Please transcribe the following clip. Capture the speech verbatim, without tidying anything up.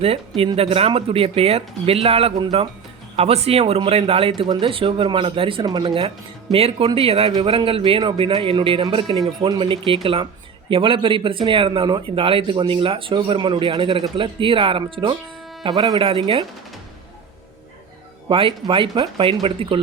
இந்த கிராமத்துடைய பெயர் வெள்ளாளகுண்டம். அவசியம் ஒரு முறை இந்த ஆலயத்துக்கு வந்து சிவபெருமானை தரிசனம் பண்ணுங்கள். மேற்கொண்டு ஏதாவது விவரங்கள் வேணும் அப்படின்னா என்னுடைய நம்பருக்கு நீங்கள் ஃபோன் பண்ணி கேட்கலாம். எவ்வளோ பெரிய பிரச்சனையாக இருந்தாலும் இந்த ஆலயத்துக்கு வந்தீங்களா சிவபெருமானுடைய அனுகிரகத்தில் தீர ஆரம்பிச்சிடும். தவற விடாதீங்க. வாய் வாய்ப்பை பயன்படுத்தி கொள்ளுங்க.